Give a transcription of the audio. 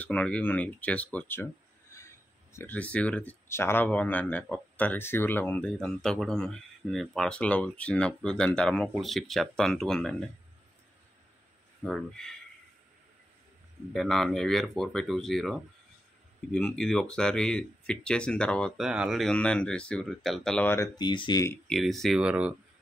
చేసుకున్నవాడికి మనం యూజ్ చేసుకోవచ్చు. రిసీవర్ అయితే చాలా బాగుందండి, కొత్త రిసీవర్లో ఉంది. ఇదంతా కూడా పార్సల్లో వచ్చినప్పుడు దాని థర్మాకోల్ షీట్ చెత్త అంటుకుందండి. Denon AVR 4520. ఇది ఒకసారి ఫిట్ చేసిన తర్వాత ఆల్రెడీ ఉందండి రిసీవర్. తెల్లవారే తీసి ఈ రిసీవరు.